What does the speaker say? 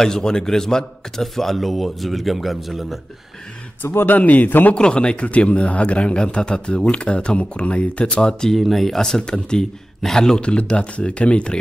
ዝኾነ ግሬዝማን ክጠፍእ ኣለዎ ዝብል ገምጋም እዩ ዘለና። ጽቡቕ ዳኒ፣ ተመክሮ ናይ ክልቲኦም ሃገራውያን ጋንታታት ውልቀ ተመክሮ ናይ ተፃወቲ፣ ናይ ኣሰልጠንቲ፣ ናይ ሓለውቲ ልዳት ከመይ ትሪኦ?